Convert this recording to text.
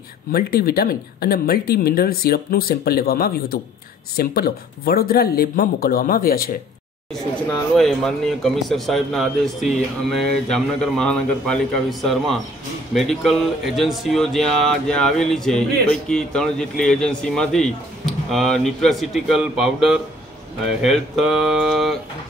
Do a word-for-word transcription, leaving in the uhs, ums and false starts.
Multivitamin અને multi mineral સિરપનું sample લેવામાં આવ્યું હતું. સેમ્પલો વડોદરા લેબમાં મોકલવામાં આવ્યા છે. સૂચના અન્વયે માનનીય કમિશનર સાહેબના આદેશથી અમે જામનગર મહાનગરપાલિકા વિસ્તારમાં મેડિકલ એજન્સીઓ જ્યાં જ્યાં આવેલી છે એ પૈકી ત્રણ જેટલી એજન્સીમાંથી nutraceutical powder, health.